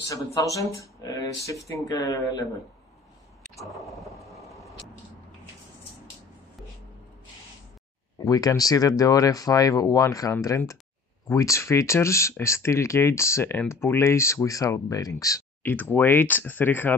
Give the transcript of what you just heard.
7000 shifting level. We can see the Deore 5100, which features a steel cage and pulleys without bearings. It weighs 300.